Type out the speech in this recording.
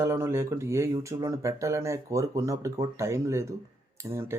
లేకుంటే ఏ యూట్యూబ్లోనూ పెట్టాలనే కోరిక ఉన్నప్పటికీ కూడా టైం లేదు. ఎందుకంటే.